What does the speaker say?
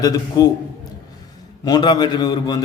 அடுத்தது கு. மூன்றாம் வேற்றுமை உருபு வந்து.